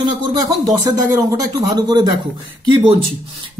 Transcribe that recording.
করবো এখন 10-এর দাগের অঙ্কটা একটু ভালো করে দেখো কি বলছি।